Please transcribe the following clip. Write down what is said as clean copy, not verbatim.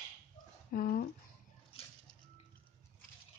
Đó.